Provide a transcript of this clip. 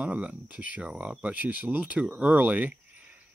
Donovan to show up, but she's a little too early.